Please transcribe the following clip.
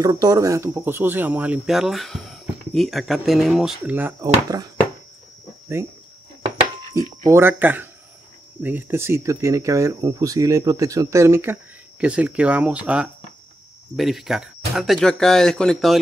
El rotor, vean, está un poco sucio, vamos a limpiarla. Y acá tenemos la otra, ¿ven? Y por acá, en este sitio, tiene que haber un fusible de protección térmica, que es el que vamos a verificar. Antes yo acá he desconectado el